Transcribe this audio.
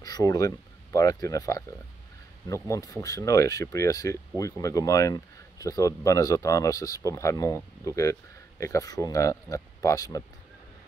Shurdhin para këtyre fakteve. Nuk mund të funksionojë Shqipëria si ujku me gomarin që thotë bëne Zot anash se s'po më han mu, duke e kafshu nga të pasmet.